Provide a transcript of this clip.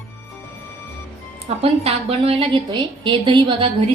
आपण ताक बनवायला घेतोय. हे दही बघा, घरी.